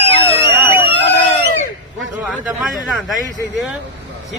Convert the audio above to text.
அந்த மாதிரி தான். தயவு செய்து.